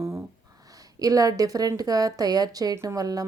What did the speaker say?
ఇలా డిఫరెంట్గా తయారు చేయటం వల్ల.